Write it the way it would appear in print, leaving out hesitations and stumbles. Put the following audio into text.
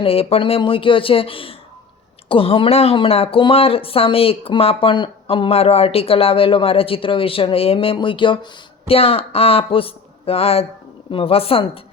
એ પણ મેં મૂક્યો છે. હમણાં હમણાં કુમાર સામયિકમાં પણ મારો આર્ટિકલ આવેલો મારા ચિત્રો વિશેનો, એ મેં મૂક્યો. ત્યાં આ વસંત.